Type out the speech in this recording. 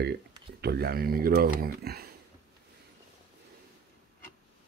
Togliamo i microfoni.